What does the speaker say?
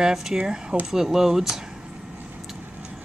Here, hopefully it loads.